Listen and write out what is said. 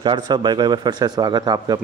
नमस्कार सब भाई का एक बार फिर से स्वागत है आपके अपने।